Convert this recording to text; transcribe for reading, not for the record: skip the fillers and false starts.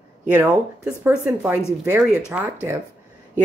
You know, this person finds you very attractive.